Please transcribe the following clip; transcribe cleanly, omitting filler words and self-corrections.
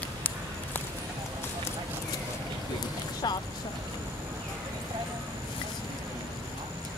Short.